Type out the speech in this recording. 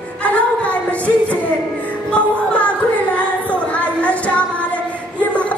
အလုပ်ကိုင်မရှိခြင်းဘဝမှာခွင့်လန်းဆိုတာရရှာပါတယ်။ မြန်မာ